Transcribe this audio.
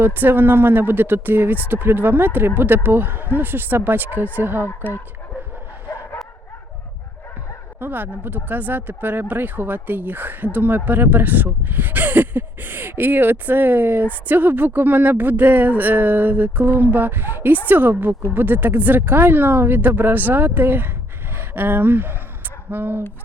Це вона в мене буде тут, я відступлю 2 метри, буде по. Ну що ж собачки оці гавкають. Ну ладно, буду казати, перебрехувати їх. Думаю, перебрешу. І оце з цього боку в мене буде клумба, і з цього боку буде так дзеркально відображати.